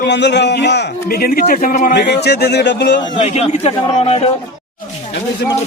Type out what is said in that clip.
మందులు రావమ్మా. మీకు ఎందుకు ఇచ్చాడు చంద్రబాబు నాయుడు? మీకు ఇచ్చేది ఎందుకు డబ్బులు? మీకు ఎందుకు ఇచ్చాడు చంద్రబాబు నాయుడు?